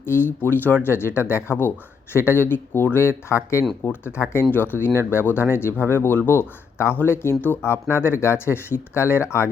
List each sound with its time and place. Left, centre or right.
0.0 s speech: left